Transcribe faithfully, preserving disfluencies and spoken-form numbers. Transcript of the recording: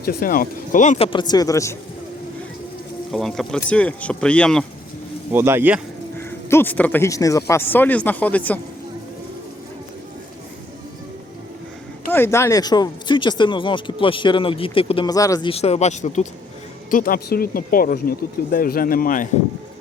Частина от. Колонка працює, до речі. Колонка працює, що приємно, вода є. Тут стратегічний запас солі знаходиться. Ну і далі, якщо в цю частину знову ж таки площі ринок дійти, куди ми зараз дійшли, ви бачите, тут, тут абсолютно порожньо, тут людей вже немає.